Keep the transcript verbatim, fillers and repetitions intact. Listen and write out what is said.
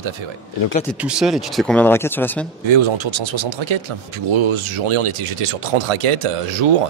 Tout à fait, ouais. Et donc là, t'es tout seul et tu te fais combien de raquettes sur la semaine? Aux alentours de cent soixante raquettes, là. Plus grosse journée, on était, j'étais sur trente raquettes euh, jour.